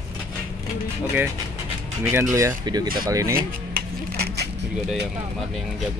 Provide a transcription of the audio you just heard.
Oke, demikian dulu ya video kita kali ini. Ini juga ada yang kemarin yang jago.